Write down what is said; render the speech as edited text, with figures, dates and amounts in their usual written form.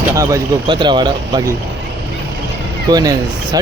આ બાજુ કોઈ પતરાવાળા, બાકી કોઈને.